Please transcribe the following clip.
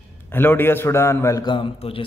Hello dear student, welcome. तो जैसे